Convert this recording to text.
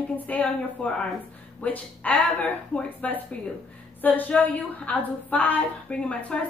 You can stay on your forearms, whichever works best for you. So to show you, I'll do 5, bringing my torso.